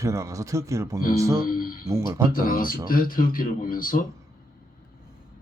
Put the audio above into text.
나가서 태극기를 보면서 뭔가를 봤다는 그때 나갔을 거죠. 때 태극기를 보면서.